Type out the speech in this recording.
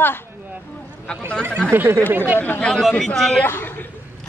Aku tengah-tengah. Dua biji ya.